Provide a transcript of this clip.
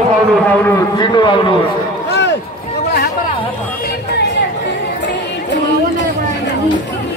आउनुहोस्, आउनुहोस्, छिटो आउनुहोस्।